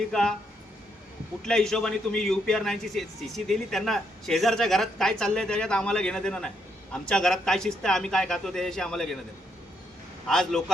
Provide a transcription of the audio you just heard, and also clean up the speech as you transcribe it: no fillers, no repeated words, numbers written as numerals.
का? कुठल्या हिशोबाने तुम्ही UPR 9ची CC दिली त्यांना? शेजारच्या घरात काय चाललंय त्याच्यात आम्हाला घेणं देणं नाही. आमच्या घरात काय शिस्त आहे, आम्ही काय खातो त्याच्याशी आम्हाला घेणं देणं. आज लोक.